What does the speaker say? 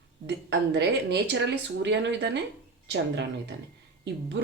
ಅಂದರೆ ನೇಚರಲ್ಲಿ ಸೂರ್ಯನೂ ಇದ್ದಾನೆ, ಚಂದ್ರನೂ ಇದ್ದಾನೆ, ಇಬ್ಬರು.